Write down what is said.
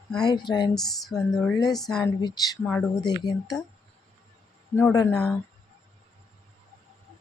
Hi friends, ಒಂದು ಒಳ್ಳೆ sandwich ಮಾಡುವುದು ಹೇಗೆ ಅಂತ ನೋಡೋಣ.